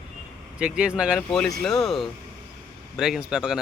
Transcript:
Check చేసినా కానీ పోలీసులు బ్రేక్ ఇన్స్పెక్టర్ కానీ.